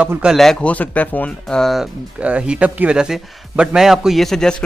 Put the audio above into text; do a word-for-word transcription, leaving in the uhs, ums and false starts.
फुल्का लैग हो सकता है phone heat up की वजह से, बट मैं आपको ये सजेस्ट।